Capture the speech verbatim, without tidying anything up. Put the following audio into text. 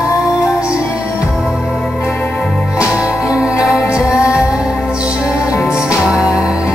As you, you know death shouldn't spy.